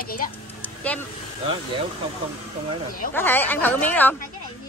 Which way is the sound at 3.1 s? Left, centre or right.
Centre.